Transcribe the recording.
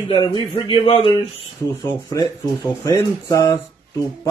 That if we forgive others sus ofensas, tu